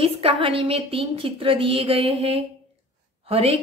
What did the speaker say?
इस कहानी में 3 चित्र दिए गए हैं। हरे।